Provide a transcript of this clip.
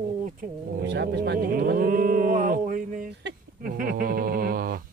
Bisa habis mancing itu, Mas. Wow, ini. Oh.